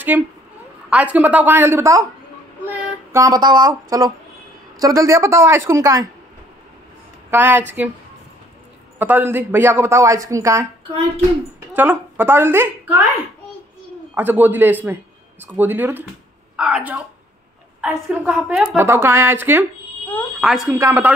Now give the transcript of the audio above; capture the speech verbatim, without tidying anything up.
Ice cream ice cream बताओ कहाँ है, जल्दी बताओ। कहाँ बताओ, आओ चलो चलो जल्दी आओ, बताओ आइसक्रीम कहाँ है, कहाँ है आइसक्रीम बताओ जल्दी, भैया को बताओ आइसक्रीम कहाँ है। कहाँ है क्रीम? चलो बताओ जल्दी। कहाँ है? अच्छा गोदी ले, इसमें इसको गोदी ले रुद्र। आ जाओ। आइसक्रीम कहाँ पे है? बताओ कहाँ है ice cream, ice cream कहाँ बताओ।